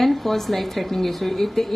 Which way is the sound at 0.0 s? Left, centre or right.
Centre.